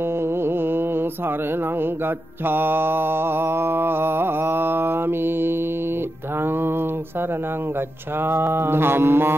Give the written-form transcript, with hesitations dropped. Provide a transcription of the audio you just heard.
සරණං ගච්ඡාමි. බුද්ධං සරණං ගච්ඡාමි. ධම්මං.